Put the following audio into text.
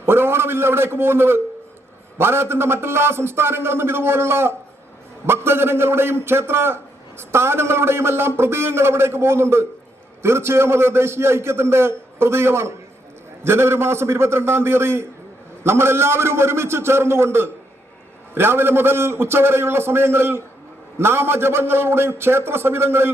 ഒരു ഓണമില്ല അവിടേക്ക് പോകുന്നത്. ഭാരതത്തിന്റെ മറ്റെല്ലാ സംസ്ഥാനങ്ങളിൽ നിന്നും ഇതുപോലുള്ള ഭക്തജനങ്ങളുടെയും ക്ഷേത്ര സ്ഥാനങ്ങളുടെയും എല്ലാം പ്രതീകങ്ങൾ അവിടേക്ക് പോകുന്നുണ്ട്. തീർച്ചയായും അത് ദേശീയ ഐക്യത്തിന്റെ പ്രതീകമാണ്. ജനുവരി മാസം 22-ാം തീയതി നമ്മളെല്ലാവരും ഒരുമിച്ച് ചേർന്നുകൊണ്ട് രാവിലെ മുതൽ ഉച്ചവരെയുള്ള സമയങ്ങളിൽ നാമജപങ്ങളുടെയും ക്ഷേത്ര സവിധങ്ങളിൽ.